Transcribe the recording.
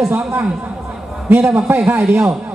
สองบั้ง มีแต่บั้งไฟค่ายเดียว